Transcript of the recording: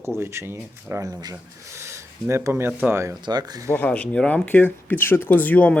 Чи ні? Реально вже не пам'ятаю, так? Багажні рамки під швидкозйоми.